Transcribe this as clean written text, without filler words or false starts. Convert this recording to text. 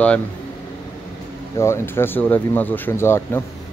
Seinem, ja, Interesse oder wie man so schön sagt, ne?